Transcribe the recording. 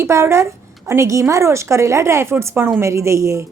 Powder અને ઘીમાં roast કરેલા ડ્રાયફ્રૂટ્સ પણ ઉમેરી દઈએ.